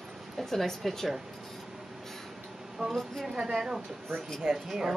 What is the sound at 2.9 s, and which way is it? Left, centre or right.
Speech, centre.